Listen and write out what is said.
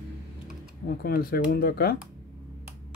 Vamos con el segundo acá.